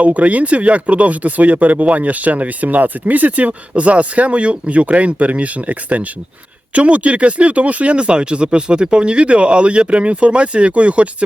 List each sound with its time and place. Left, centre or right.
0.0 s speech: right
7.9 s speech: right